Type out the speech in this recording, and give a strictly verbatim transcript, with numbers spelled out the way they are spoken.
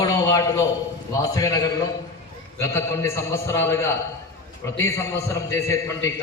మూడవ వార్డులో వాసవి నగర్లో గత కొన్ని సంవత్సరాలుగా ప్రతి సంవత్సరం చేసేటువంటి.